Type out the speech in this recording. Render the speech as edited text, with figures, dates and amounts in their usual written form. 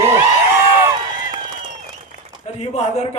तर ही बहादर.